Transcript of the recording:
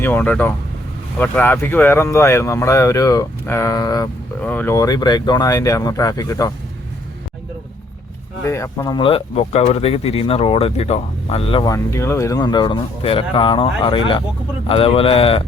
പോകണ്ട കേട്ടോ. അപ്പോൾ ട്രാഫിക് വേറെ എന്തോ ആയിരുന്നു, നമ്മുടെ ഒരു lorry break down ആയതിന്റെ ആയിരുന്നു ട്രാഫിക് കേട്ടോ. അപ്പം നമ്മൾ ബൊക്കാപുരത്തേക്ക് തിരിയുന്ന റോഡ് എത്തിട്ടോ. നല്ല വണ്ടികൾ വരുന്നുണ്ട് അവിടെ നിന്ന്, തിരക്കാണോ അറിയില്ല. അതേപോലെ